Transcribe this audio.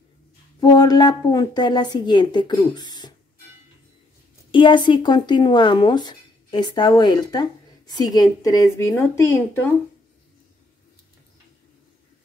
Por la punta de la siguiente cruz. Y así continuamos esta vuelta. Siguen 3 vino tinto.